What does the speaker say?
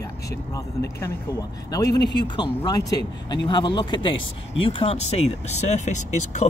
Reaction rather than a chemical one. Now, even if you come right in and you have a look at this, you can't see that the surface is covered.